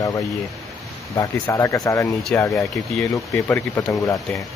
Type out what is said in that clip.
होगा ये, बाकी सारा का सारा नीचे आ गया है क्योंकि ये लोग पेपर की पतंग उड़ाते हैं।